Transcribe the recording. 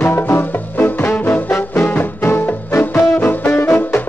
(no speech)